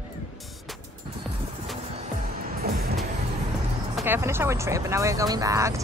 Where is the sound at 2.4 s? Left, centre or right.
Right.